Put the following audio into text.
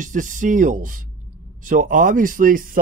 The seals. So obviously